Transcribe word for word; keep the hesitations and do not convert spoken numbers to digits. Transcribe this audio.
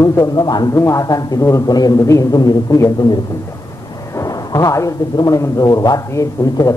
சொன்னோம். அன்றும் ஆசான் திருவருள் துணை என்பது இன்றும் இருக்கும் என்றும் இருக்கும். ஆக ஆயிரத்தி திருமணம் என்ற ஒரு வார்த்தையை துணிச்சகர்.